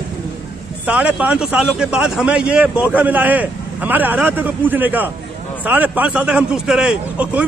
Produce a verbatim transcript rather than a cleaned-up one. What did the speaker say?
साढ़े पांच सौ सालों के बाद हमें ये मौका मिला है हमारे आराध्य को पूजने का। साढ़े पांच साल तक हम जूझते रहे और कोई।